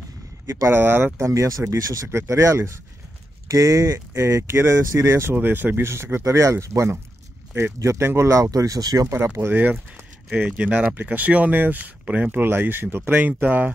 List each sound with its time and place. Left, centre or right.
0.7 s speech: right
1.1 s speech: right
2.0 s speech: right
3.4 s speech: right
5.3 s speech: right
6.2 s speech: right
8.3 s speech: right
9.4 s speech: right
10.3 s speech: centre
12.4 s speech: right